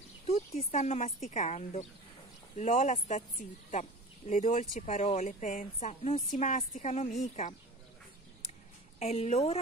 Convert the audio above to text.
Tutti stanno masticando. Lola sta zitta. Le dolci parole, pensa, non si masticano mica. È l'ora.